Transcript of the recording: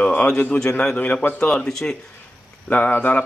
Oggi è il 2 gennaio 2014, dalla